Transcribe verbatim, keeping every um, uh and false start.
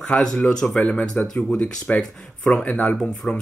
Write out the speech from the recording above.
Has lots of elements that you would expect from an album from.